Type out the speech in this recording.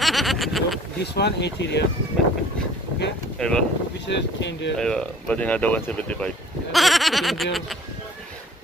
So, this one 80 riyal. Okay? Aywa. Two pieces 10 riyal. Aywa. Badin hada 175. 10 riyal.